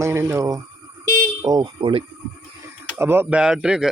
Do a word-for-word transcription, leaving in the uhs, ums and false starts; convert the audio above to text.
എങ്ങനെയുണ്ടോ? ഓ, പൊളി. അപ്പോൾ ബാറ്ററി ഒക്കെ.